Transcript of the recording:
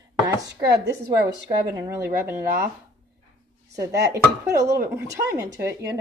Now I scrubbed. This is where I was scrubbing and really rubbing it off, so that if you put a little bit more time into it, you end